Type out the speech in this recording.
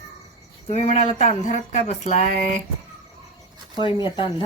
तुम्ही म्हणाल आता अंधारात का बसलाय? होय, मी आता अंधार.